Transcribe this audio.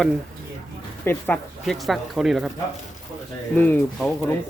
เป็ดสักเพียกซักเขานี่แหละครับ มือเผาขนม